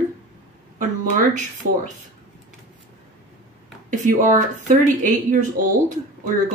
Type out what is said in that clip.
On March 4th. If you are 38 years old or you're